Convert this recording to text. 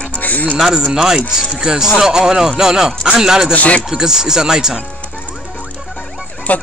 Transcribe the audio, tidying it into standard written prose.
Not at the night because no, oh no, no, no. I'm not at the night because it's at nighttime. Fuck.